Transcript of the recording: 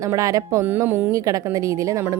നമ്മുടെ അരപ്പൊന്ന് മുങ്ങിക്കിടക്കുന്ന രീതിയിൽ നമ്മുടെ